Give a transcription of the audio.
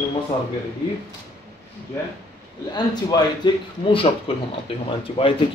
ما صار بي relief. زين، ال antibiotic مو شرط كلهم أعطيهم antibiotic.